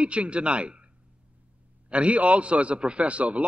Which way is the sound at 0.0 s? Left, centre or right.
Right.